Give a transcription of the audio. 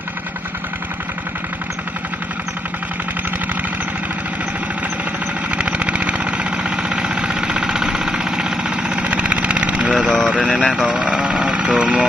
Ya to rene neh to Domo.